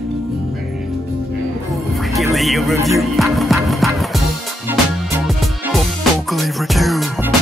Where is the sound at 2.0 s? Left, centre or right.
Centre.